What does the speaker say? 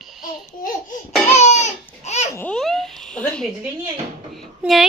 उधर बिजली नहीं आई। नहीं।